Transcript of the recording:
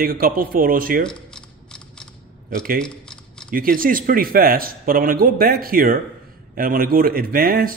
Take a couple photos here. Okay, you can see it's pretty fast, but I'm gonna go back here and I'm gonna go to advanced.